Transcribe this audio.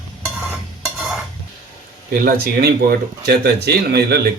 இப்போ எல்லா சிக்கனையும் போட்டு சேர்த்தாச்சு. நம்ம இதில் லெக்